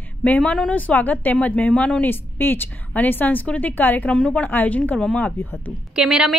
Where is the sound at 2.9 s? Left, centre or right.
Left.